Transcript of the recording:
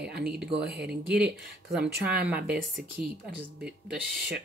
I need to go ahead and get it because I'm trying my best to keep, I just bit the shit.